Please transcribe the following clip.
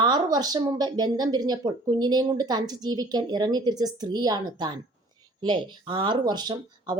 6 വർഷം മുമ്പ് ബന്ധം പിരിഞ്ഞപ്പോൾ കുഞ്ഞിനെയും കൊണ്ട് തനിച്ച് ജീവിക്കാൻ ഇറങ്ങിത്തിരിച്ച സ്ത്രീയാണ് താൻ, അല്ലേ? 6 വർഷം.